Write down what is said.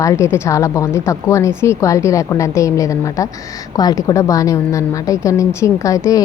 Quality అయితే చాలా బాగుంది. తక్కువ అనేసి క్వాలిటీ లేకుండా అంతే ఏం లేదనమాట. క్వాలిటీ కూడా బాగానే ఉందన్నమాట. ఇక్కడ నుంచి ఇంకా అయితే.